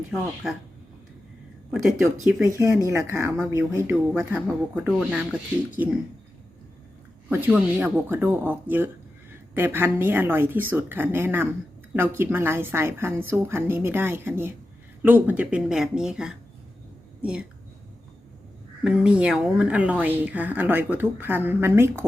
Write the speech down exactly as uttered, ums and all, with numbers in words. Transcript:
ชอบค่ะ ก็จะจบคลิปไว้แค่นี้แหละค่ะ เอามาวิวให้ดูว่าทำอะโวคาโดน้ำกะทิกิน เพราะช่วงนี้อะโวคาโดออกเยอะ แต่พันธุ์นี้อร่อยที่สุดค่ะ แนะนำเรากินมาหลายสายพันธุ์สู้พันธุ์นี้ไม่ได้ค่ะเนี่ย ลูกมันจะเป็นแบบนี้ค่ะ เนี่ย มันเหนียวมันอร่อยค่ะ อร่อยกว่าทุกพันธุ์มันไม่ขม